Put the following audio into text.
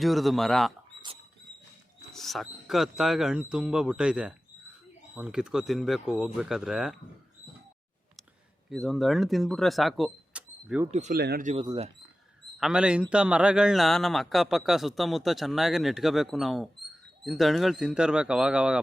ಖರ್ಜೂರದ ಮರ ಸಖತ್ತಾಗಿ ಹಣ್ಣು ತುಂಬ ಬಿಟ್ಟೈತೆ. ಒಂದು ಕಿತ್ಕೊ ತಿನ್ನಬೇಕು ಹೋಗ್ಬೇಕಾದ್ರೆ. ಇದೊಂದು ಹಣ್ಣು ತಿಂದ್ಬಿಟ್ರೆ ಸಾಕು, ಬ್ಯೂಟಿಫುಲ್ ಎನರ್ಜಿ ಬರ್ತದೆ. ಆಮೇಲೆ ಇಂಥ ಮರಗಳನ್ನ ನಮ್ಮ ಅಕ್ಕಪಕ್ಕ ಸುತ್ತಮುತ್ತ ಚೆನ್ನಾಗಿ ನೆಟ್ಕೋಬೇಕು ನಾವು. ಇಂಥ ಹಣ್ಣುಗಳು ತಿಂತಾ ಇರ್ಬೇಕು ಅವಾಗ ಅವಾಗ.